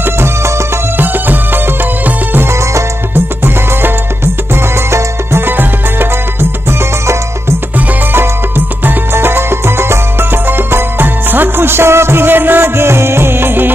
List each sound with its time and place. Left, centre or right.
0.0 s music: right
0.9 s music: right
4.9 s music: right
8.1 s music: right